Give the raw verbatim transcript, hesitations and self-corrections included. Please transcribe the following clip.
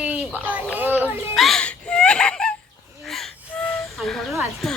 আমি ভাবলাম আজকে।